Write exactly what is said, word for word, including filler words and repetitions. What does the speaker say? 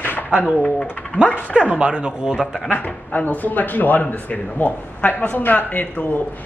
あのマキタの丸の子だったかな、あのそんな機能あるんですけれども、はい、まあ、そんな、えーと。